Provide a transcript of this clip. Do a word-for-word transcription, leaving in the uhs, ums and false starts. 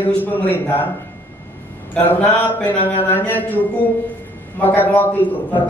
Serius pemerintah karena penanganannya cukup makan waktu itu.